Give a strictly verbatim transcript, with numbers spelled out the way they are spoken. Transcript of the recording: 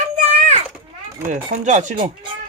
네, 혼자 지금.